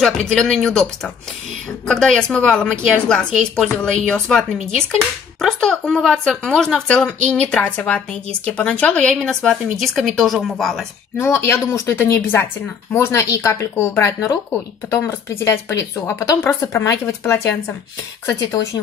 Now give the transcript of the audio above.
Определенное неудобство. Когда я смывала макияж с глаз, я использовала ее с ватными дисками. Просто умываться можно в целом и не тратя ватные диски. Поначалу я именно с ватными дисками тоже умывалась. Но я думаю, что это не обязательно. Можно и капельку брать на руку и потом распределять по лицу, а потом просто промакивать полотенцем. Кстати, это очень